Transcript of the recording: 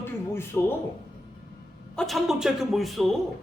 게 뭐 있어? 아, 잠 못 잘 게 뭐 있어?